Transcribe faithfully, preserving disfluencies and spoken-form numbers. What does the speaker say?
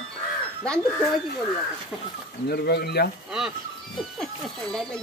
വന്ന് നോക്കിക്കോളി. അഞ്ഞൂറ് രൂപ ഇല്ല. ആ.